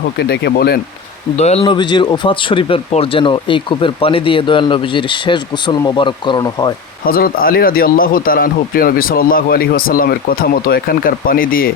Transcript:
ডেকে বলেন, দয়াল নবীজির ওফাত শরীফের পর যেন এই কূপের পানি দিয়ে দয়াল নবীজির শেষ গোসল মোবারক করানো হয়। হযরত আলী রাদিয়াল্লাহু তাআলা আনহু প্রিয় নবী সাল্লাল্লাহু আলাইহি ওয়াসাল্লামের কথা মতো এখানকার পানি দিয়ে